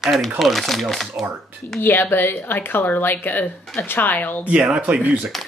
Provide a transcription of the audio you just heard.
Adding color to somebody else's art. Yeah, but I color like a child. Yeah, and I play music.